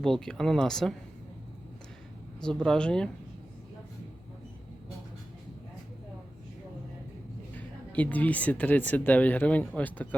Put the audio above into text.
Футболки ананаси зображені. І 239 гривень ось така.